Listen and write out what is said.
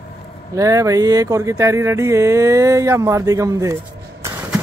ले भाई एक और की तैयारी रेडी है या मार दी गम दे।